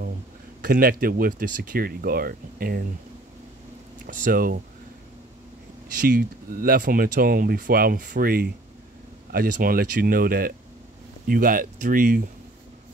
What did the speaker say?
Connected with the security guard. And so she left him and told him, before I'm free, I just want to let you know that you got 3